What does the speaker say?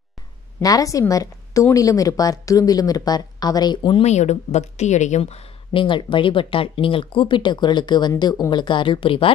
நரசிம்மர் தூணிலும் இருப்பார், துரும்பிலும் இருப்பார். அவரை உண்மையோடும் பக்தியோடையும் நீங்கள் வழிபட்டால் நீங்கள் கூப்பிட்ட குரலுக்கு வந்து உங்களுக்கு அருள் புரிவார்.